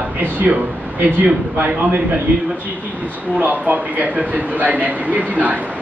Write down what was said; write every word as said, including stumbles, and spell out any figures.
Assured, assumed by American University School of Public Affairs in July nineteen eighty-nine.